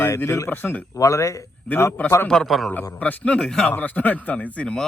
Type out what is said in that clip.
ഇതിലൊരു പ്രശ്നമുണ്ട്. വളരെ ഇതിലൊരു പ്രശ്നമുണ്ട്. പറഞ്ഞോളൂ. പ്രശ്നമുണ്ട്. ആ പ്രശ്നം വ്യക്തമാണ്. ഈ സിനിമ.